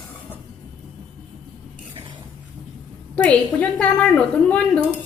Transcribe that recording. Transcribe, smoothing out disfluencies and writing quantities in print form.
তো এই পর্যন্ত আমার নতুন বন্ধু।